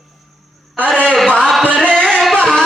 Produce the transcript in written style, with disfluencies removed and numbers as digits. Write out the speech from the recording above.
अरे बाप रे बाप.